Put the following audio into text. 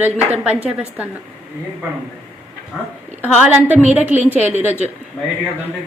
ఈరోజు మీతో పని చేపిస్తాను. ఏం పని ఉంది? హాల్ అంతా మీరే క్లీన్ చేయాలి ఈరోజు. బయటకు వెళ్తుంటే.